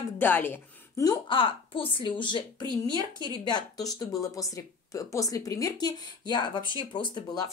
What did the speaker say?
Далее. Ну, а после уже примерки, ребят, то, что было после примерки, я вообще просто была в